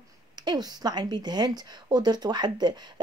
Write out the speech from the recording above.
ايوا الصناع النبي دهنت ودرت واحد.